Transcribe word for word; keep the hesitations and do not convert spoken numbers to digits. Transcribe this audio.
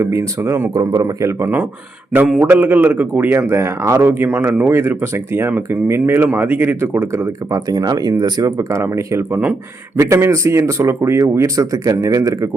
Beans வந்து நமக்கு ரொம்ப ரொம்ப ஹெல்ப் பண்ணும். நம் உடல்களில் இருக்கக்கூடிய அந்த ஆரோக்கியமான நோய் எதிர்ப்பு சக்தியை நமக்கு மென்மேலும் அதிகரித்து கொடுக்கறதுக்கு பார்த்தீங்கன்னா இந்த சிவப்பு காராமணி ஹெல்ப் பண்ணும். விட்டமின் சி என்று சொல்லக்கூடிய உயிர் சத்துக்கள் நிறைந்திருக்கக்கூடிய.